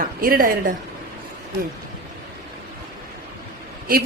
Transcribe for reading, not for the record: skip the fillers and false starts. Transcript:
இருடா இருடா. ம்.